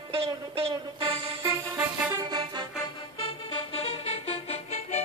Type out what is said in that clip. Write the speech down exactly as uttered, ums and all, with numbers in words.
Ding, ding.